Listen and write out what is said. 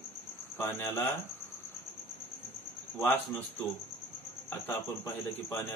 पाण्याला वास नसतो. आता आपण पाहिलं की पाण्याला.